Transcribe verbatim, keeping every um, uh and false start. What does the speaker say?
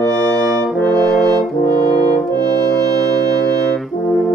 (no speech)